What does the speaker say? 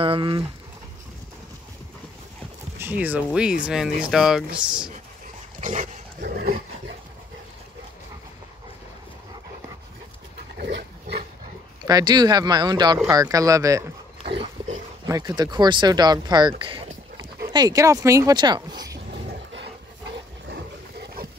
Jeez Louise, man, these dogs. But I do have my own dog park. I love it. The Corso Dog Park. Hey, get off me. Watch out.